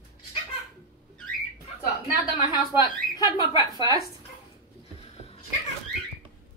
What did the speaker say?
So I've now done my housework, had my breakfast.